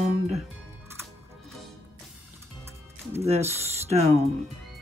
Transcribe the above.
This stone.